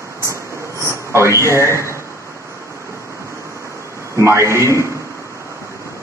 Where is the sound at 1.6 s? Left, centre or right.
Right.